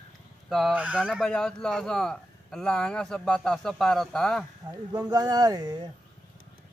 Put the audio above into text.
त गाना बजावत ला लहंगा सब बतासा पारता। ई कौन गाना रे?